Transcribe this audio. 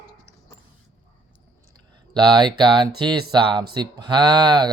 รายการที่35